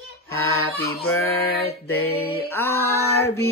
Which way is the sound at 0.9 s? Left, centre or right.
Left.